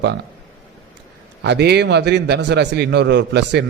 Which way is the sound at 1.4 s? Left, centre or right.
Right.